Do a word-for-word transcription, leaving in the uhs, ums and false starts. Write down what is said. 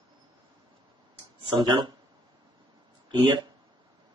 સમજાણું? ક્લિયર?